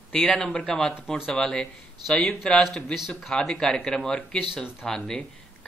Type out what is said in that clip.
13 number का महत्वपूर्ण सवाल है, संयुक्त राष्ट्र विश्व खाद्य कार्यक्रम और किस संस्थान ने